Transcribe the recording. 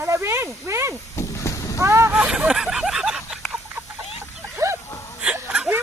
อะไรวิ่งวิ่ง เออเออ